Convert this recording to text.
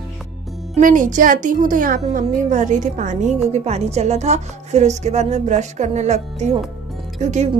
मैं नीचे आती हूँ तो यहाँ पे मम्मी भर रही थी पानी, क्योंकि पानी चला था। फिर उसके बाद मैं ब्रश करने लगती हूँ, क्योंकि।